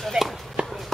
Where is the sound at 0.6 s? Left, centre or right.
Right.